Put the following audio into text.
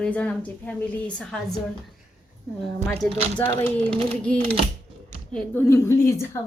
जण आमची फॅमिली, सहा जण. माझे दोन जावई, मुलगी, हे दोन्ही मुली जाव.